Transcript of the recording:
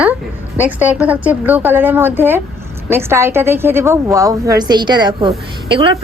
Next একটা থাকছে blue কালারের মধ্যে। নেক্সট আইটা দেখিয়ে দেবো। ওয়াও ভিউয়ার্স, এইটা দেখো, এগুলোর।